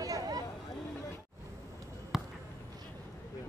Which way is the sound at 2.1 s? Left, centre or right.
Centre.